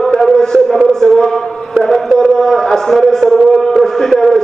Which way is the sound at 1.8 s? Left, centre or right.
Centre.